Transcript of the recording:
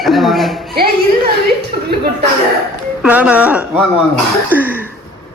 ஏய், இருடா, வீட்டுக்குள்ள கொட்டாத. நானா? வாங்க வாங்க வாங்க.